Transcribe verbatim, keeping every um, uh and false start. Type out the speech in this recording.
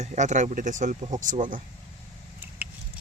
ಯಾವ ಥರ ಆಗಿಬಿಟ್ಟಿದೆ ಸ್ವಲ್ಪ ಹೊಕ್ಸುವಾಗ.